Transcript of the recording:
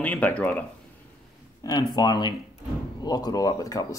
The impact driver. And finally, lock it all up with a couple of